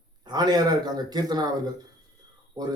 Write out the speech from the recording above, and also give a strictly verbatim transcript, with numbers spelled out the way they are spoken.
ஆணையராக இருக்காங்க கீர்த்தனா அவர்கள். ஒரு.